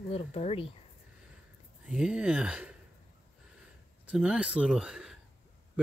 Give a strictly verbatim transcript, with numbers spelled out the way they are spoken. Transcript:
Little birdie. Yeah. It's a nice little